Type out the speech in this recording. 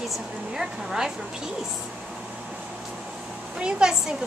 States of America, right? For peace. What do you guys think?